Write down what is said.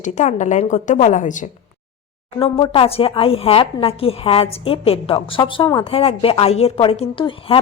Underline করতে বলা হয়েছে। এক নম্বরটা আছে I have নাকি has a pet dog. সবসময় মাথায় রাখবে, আই এর পরে কিন্তু হ্যাভ।